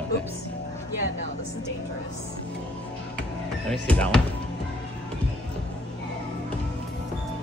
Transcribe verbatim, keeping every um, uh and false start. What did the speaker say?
Oops. Yeah, no, this is dangerous. Let me see that one.